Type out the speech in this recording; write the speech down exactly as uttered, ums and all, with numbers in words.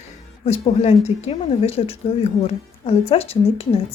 Ось погляньте, які в мене вийшли чудові гори. Але це ще не кінець.